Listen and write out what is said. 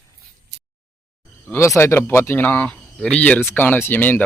விவசாயத்தில் பார்த்தீங்கன்னா பெரிய ரிஸ்க்கான விஷயமே இந்த.